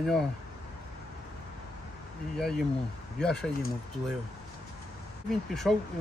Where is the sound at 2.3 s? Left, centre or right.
Centre.